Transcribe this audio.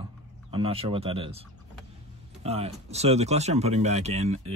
I'm not sure what that is. All right, so the cluster I'm putting back in